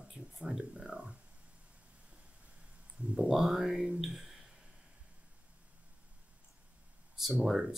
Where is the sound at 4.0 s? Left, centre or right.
Centre.